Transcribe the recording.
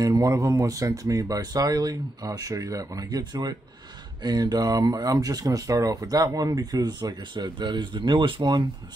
And one of them was sent to me by Cylee. I'll show you that when I get to it. And I'm just going to start off with that one because, like I said, that is the newest one.